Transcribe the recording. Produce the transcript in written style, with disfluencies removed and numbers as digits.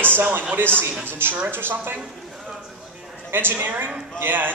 Selling? What is Siemens? Insurance or something? Engineering? Yeah.